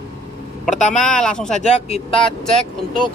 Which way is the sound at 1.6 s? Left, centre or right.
Left.